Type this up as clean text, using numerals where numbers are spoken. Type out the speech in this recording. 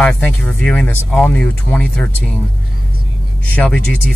Thank you for viewing this all-new 2013 Shelby GT.